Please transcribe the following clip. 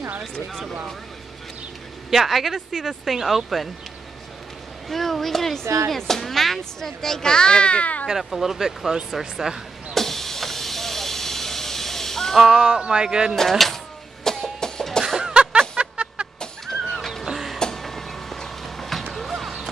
No, this takes a while. Yeah, I got to see this thing open. No, we got to see this monster thing. Wait, I got to get up a little bit closer, so. Oh my goodness.